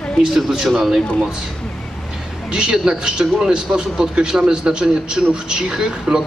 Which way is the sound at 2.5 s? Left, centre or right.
Centre.